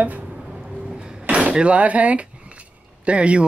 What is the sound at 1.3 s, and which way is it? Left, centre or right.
Speech, right.